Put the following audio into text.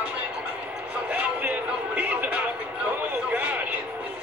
That's it. He's out. Oh, gosh.